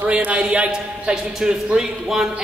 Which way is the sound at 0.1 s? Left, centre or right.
Right.